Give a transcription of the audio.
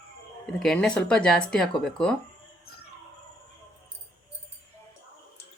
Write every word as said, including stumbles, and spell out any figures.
ಇದಕ್ಕೆ ಎಣ್ಣೆ ಸ್ವಲ್ಪ ಜಾಸ್ತಿ ಹಾಕೋಬೇಕು.